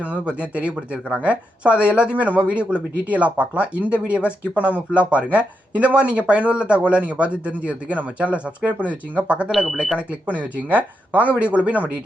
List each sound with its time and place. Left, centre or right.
0.0 s speech: right